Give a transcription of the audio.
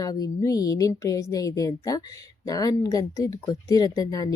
ನಾವು ಇನ್ನೂ ಏನೇನು ಪ್ರಯೋಜನ ಇದೆ ಅಂತ ನನಗಂತೂ ಇದು ಗೊತ್ತಿರೋದನ್ನ ನಾನು.